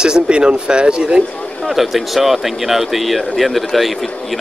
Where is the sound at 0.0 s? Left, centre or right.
Right.